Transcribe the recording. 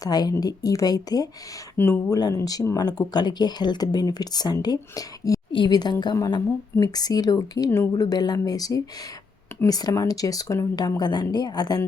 తాయండి. ఇవైతే నువ్వుల నుంచి మనకు కలిగే హెల్త్ బెనిఫిట్స్ అండి. ఈ విధంగా మనము మిక్సీలోకి నువ్వులు బెల్లం వేసి మిశ్రమాన్ని చేసుకొని ఉంటాం కదండి, అదంతా.